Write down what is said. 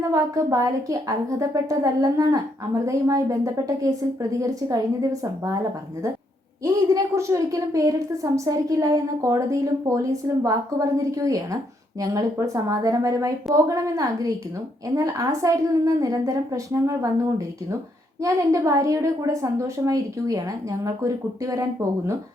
വാക്ക് ബാലയ്ക്ക് അർഹതപ്പെട്ടതല്ലെന്നാണ് അമൃതയുമായി ബന്ധപ്പെട്ട കേസിൽ പ്രതികരിച്ച് കഴിഞ്ഞ ദിവസം ബാല പറഞ്ഞത്. ഇനി ഇതിനെക്കുറിച്ച് ഒരിക്കലും പേരെടുത്ത് സംസാരിക്കില്ല എന്ന് കോടതിയിലും പോലീസിലും വാക്കു പറഞ്ഞിരിക്കുകയാണ്. ഞങ്ങളിപ്പോൾ സമാധാനപരമായി പോകണമെന്ന് ആഗ്രഹിക്കുന്നു. എന്നാൽ ആ സൈഡിൽ നിന്ന് നിരന്തരം പ്രശ്നങ്ങൾ വന്നുകൊണ്ടിരിക്കുന്നു. ഞാൻ എന്റെ ഭാര്യയുടെ കൂടെ സന്തോഷമായി ഇരിക്കുകയാണ്. ഞങ്ങൾക്കൊരു കുട്ടി വരാൻ പോകുന്നു.